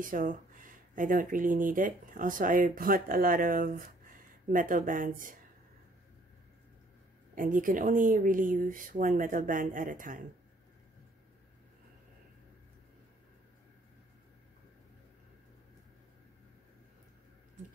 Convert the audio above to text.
So I don't really need it. Also, I bought a lot of metal bands, and you can only really use one metal band at a time.